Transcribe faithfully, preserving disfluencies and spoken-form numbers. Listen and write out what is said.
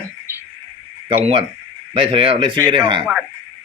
เก้างวด ได้เท่าไหร่แล้วได้สี่ได้ห้า งวด